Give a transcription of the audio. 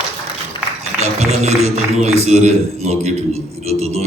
എന്റെ അപ്പൻ എന്നെ 21 വയസ്സ് വരെ നോക്കിയിട്ടുള്ളൂ. 21.